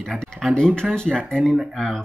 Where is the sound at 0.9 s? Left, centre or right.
Centre.